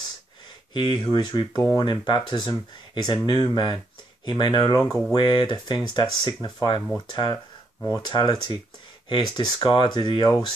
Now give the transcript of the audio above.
He who is reborn in baptism is a new man. He may no longer wear the things that signify mortality. He has discarded the old.